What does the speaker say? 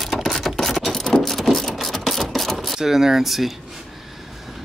Sit in there and see.